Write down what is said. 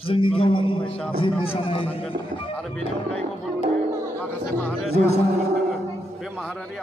जोंनि गेवलां जि मोसानाय आरो बेनि अनगायैबो बर'नि माखासे माहारियारि आफादफोर दङ। बे माहारियारि।